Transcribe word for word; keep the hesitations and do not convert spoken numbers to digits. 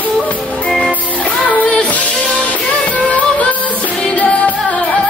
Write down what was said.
I wish I could kiss her over stranger.